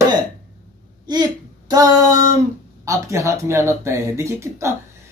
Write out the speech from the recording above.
है, एकदम आपके हाथ में आना तय है। देखिए कितना।